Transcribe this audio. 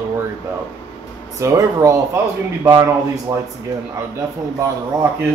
Worry about. So overall, if I was going to be buying all these lights again, I would definitely buy the Rokit.